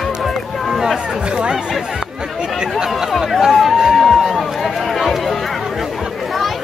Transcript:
He lost his glasses.